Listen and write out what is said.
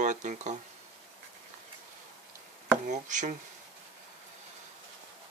Аккуратненько. В общем,